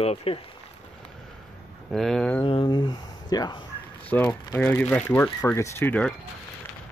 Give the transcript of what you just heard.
Up here. And yeah, so I gotta get back to work before it gets too dark.